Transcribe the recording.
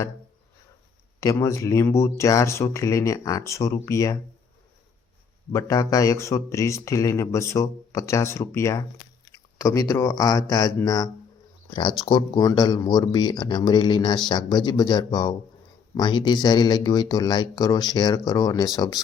તેમજ લીંબુ 400થી લઈને 800 રૂપિયા, બટાકા 130થી લઈને 250 રૂપિયા. તો મિત્રો, આ હતા આજના રાજકોટ, ગોંડલ, મોરબી અને અમરેલીના શાકભાજી બજાર ભાવ. માહિતી સારી લાગી હોય તો લાઈક કરો, શેર કરો અને સબસ્ક્રાઈબ.